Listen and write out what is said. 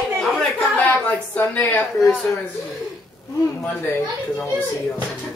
I'm gonna come back like Sunday after service, Monday, because I want to see y'all Sunday.